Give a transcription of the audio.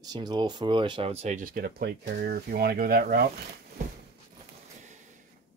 Seems a little foolish. I would say just get a plate carrier if you want to go that route.